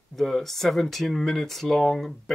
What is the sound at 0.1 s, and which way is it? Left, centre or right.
Speech, centre.